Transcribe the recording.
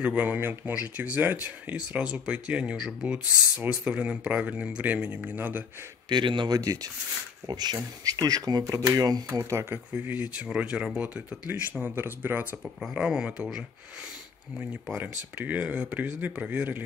В любой момент можете взять и сразу пойти, они уже будут с выставленным правильным временем, не надо перенаводить. В общем, штучку мы продаем вот так, как вы видите, вроде работает отлично, надо разбираться по программам, это уже мы не паримся. Привезли, проверили.